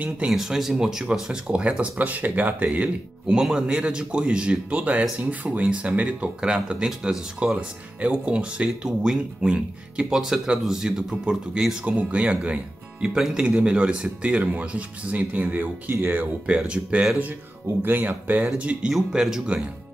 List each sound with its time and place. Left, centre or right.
0.3 s speech: centre; by 3.3 s right
3.3 s speech: centre; by 16.3 s right
16.4 s speech: centre
17.8 s speech: right
18.9 s speech: centre